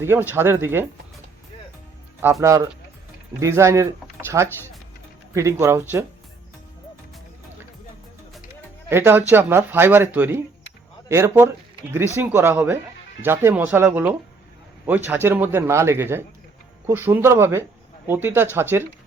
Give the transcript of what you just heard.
দিকে, মানে ছাদের দিকে আপনার ডিজাইনের ছাঁচ ফিটিং করা হচ্ছে। এটা হচ্ছে আপনার ফাইবারের তৈরি। এরপর গ্রিসিং করা হবে যাতে মশলাগুলো ওই ছাঁচের মধ্যে না লেগে যায়। খুব সুন্দরভাবে প্রতিটা ছাঁচের।